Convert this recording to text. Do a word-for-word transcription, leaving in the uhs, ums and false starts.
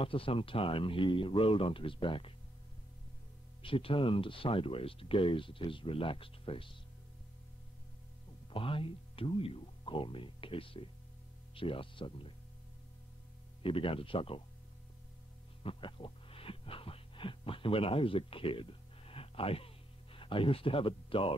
After some time he rolled onto his back. She turned sideways to gaze at his relaxed face. "Why do you call me Casey?" she asked suddenly. He began to chuckle. "Well, when I was a kid, I, I used to have a dog.